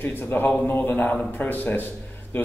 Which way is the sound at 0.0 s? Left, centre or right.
Left.